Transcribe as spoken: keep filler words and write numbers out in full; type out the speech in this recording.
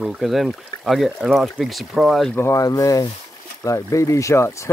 Because then I get a nice big surprise behind there, like B B shots.